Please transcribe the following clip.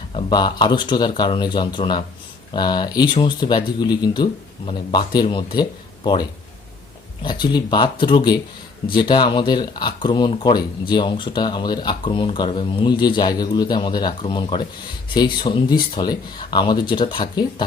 বা আড়ষ্টতার কারণে যন্ত্রণা, এই সমস্ত ব্যাধিগুলি কিন্তু মানে বাতের মধ্যে পড়ে। অ্যাকচুয়ালি বাত রোগে যেটা আমাদের আক্রমণ করে, যে অংশটা আমাদের আক্রমণ করে বা মূল যে জায়গাগুলোতে আমাদের আক্রমণ করে, সেই সন্ধিস্থলে আমাদের যেটা থাকে।